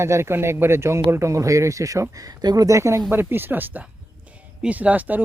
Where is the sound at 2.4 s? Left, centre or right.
Right.